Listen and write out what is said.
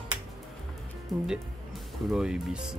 で、黒いビス。